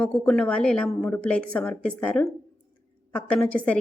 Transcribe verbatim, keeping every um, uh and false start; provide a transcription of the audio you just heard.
మొక్కుకున్న వాళ్ళు ఇలా ముడుపులు అయితే సమర్పిస్తారు. పక్కన వచ్చేసరికి.